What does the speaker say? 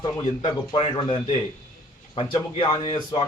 ఎంత గొప్ప అనేటువంటిది అంటే పంచముఖి ఆంజనేయ స్వామి.